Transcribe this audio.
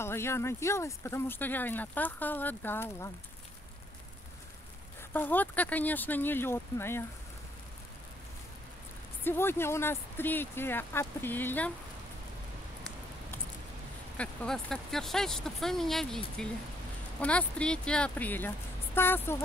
Я наделась, потому что реально похолодало. Погодка, конечно, нелетная. Сегодня у нас 3 апреля. Как бы вас так держать, чтобы вы меня видели. У нас 3 апреля. Стасу.